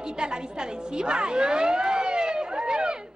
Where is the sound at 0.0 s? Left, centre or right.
Right.